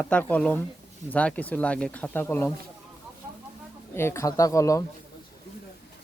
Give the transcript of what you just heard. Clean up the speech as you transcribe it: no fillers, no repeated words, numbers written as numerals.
খাতা কলম যা কিছু লাগে, খাতা কলম, এই খাতা কলম।